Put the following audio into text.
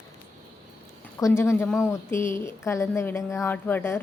கொஞ்சம் கொஞ்சமாக ஊற்றி கலந்து விடுங்க ஹாட் வாட்டர்.